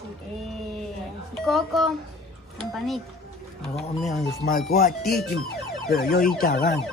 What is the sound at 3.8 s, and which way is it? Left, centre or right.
Speech, centre.